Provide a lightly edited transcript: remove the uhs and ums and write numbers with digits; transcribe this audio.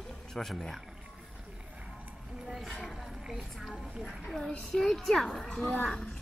说什么呀？我写饺子。